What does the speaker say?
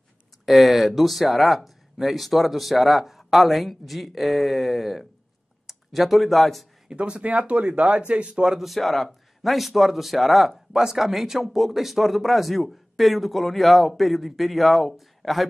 do Ceará, né, história do Ceará, além de atualidades. Então você tem atualidades e a história do Ceará. Na história do Ceará, basicamente é um pouco da história do Brasil. Período colonial, período imperial, a